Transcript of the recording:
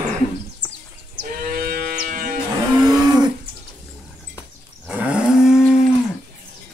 (no speech)